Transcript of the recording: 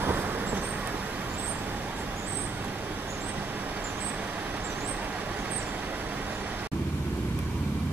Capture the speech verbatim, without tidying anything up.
(no speech)